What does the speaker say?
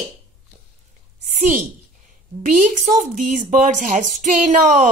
See, beaks of these birds have strainers.